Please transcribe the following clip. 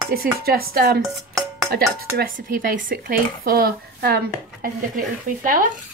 This is just adapted the recipe basically for the gluten-free flour.